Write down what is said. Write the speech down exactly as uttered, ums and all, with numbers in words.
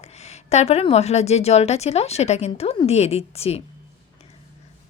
তারপরে মশলার যে জলটা ছিল সেটা কিন্তু দিয়ে দিচ্ছি।